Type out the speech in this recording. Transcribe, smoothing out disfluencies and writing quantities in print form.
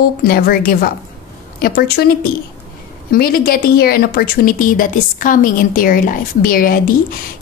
Never give up. Opportunity. I'm really getting here an opportunity that is coming into your life. Be ready.